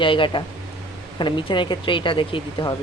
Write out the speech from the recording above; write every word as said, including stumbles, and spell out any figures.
জায়গাটা। এখানে মিথেনের ক্ষেত্রে এটা দেখিয়ে দিতে হবে।